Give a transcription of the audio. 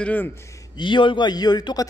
은 2열과 2열이 똑같은.